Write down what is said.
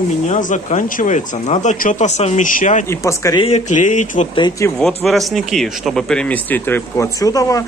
У меня заканчивается, надо что-то совмещать и поскорее клеить вот эти вот выросники, чтобы переместить рыбку отсюда.